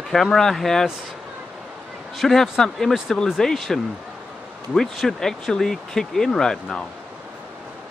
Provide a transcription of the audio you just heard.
Camera should have some image stabilization, which should actually kick in right now.